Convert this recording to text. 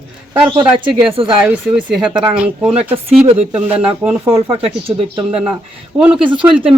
তারপর আচ্ছা গেছে, যায় হয়েছে হয়েছে, হ্যাঁ, তার কোনো একটা সিবে ধরতাম দেয় না, কোনো ফল ফাঁকা কিছু ধরতাম দেয় না, কোনো কিছু চলতাম।